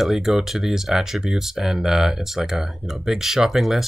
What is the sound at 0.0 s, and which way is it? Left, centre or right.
Speech, centre.